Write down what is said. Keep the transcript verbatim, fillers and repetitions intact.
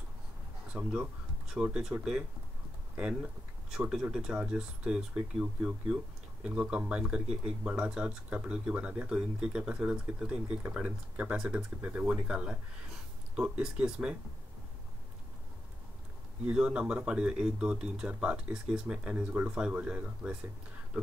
समझो छोटे छोटे एन छोटे छोटे चार्जेस थे इस पर Q Q Q, इनको कंबाइन करके एक बड़ा charge capital Q बना दिया। तो इनके कैपेसिटेंस कितने थे, इनके कैपेसिटेंस कितने थे वो निकालना है। तो इस केस में ये जो number of particle एक दो तीन चार पाँच, इस केस में n is equal to five हो जाएगा वैसे। तो।